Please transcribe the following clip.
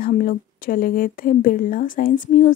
हम लोग चले गए थे बिरला साइंस म्यूजियम।